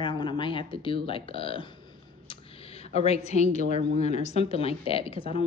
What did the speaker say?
One. I might have to do like a rectangular one or something like that, because I don't